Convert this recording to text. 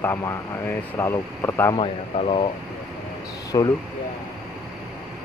Pertama, ini selalu pertama ya kalau Solo.